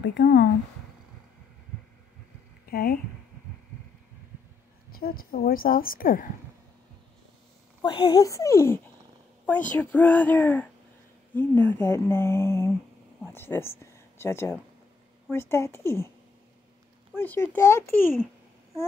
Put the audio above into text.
Be gone. Okay? Jojo, where's Oscar? Where is he? Where's your brother? You know that name. Watch this. Jojo, where's Daddy? Where's your daddy?